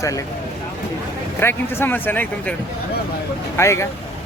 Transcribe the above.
चालेल. क्रॅकिंगची समस्या नाही का तुमच्याकडे? आहे का?